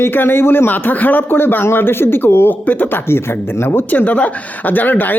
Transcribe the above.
এখানেই বলে মাথা খারাপ করে বাংলাদেশের দিকে ওক পেতে তাকিয়ে থাকবেন না, বুঝছেন দাদা? আর যারা।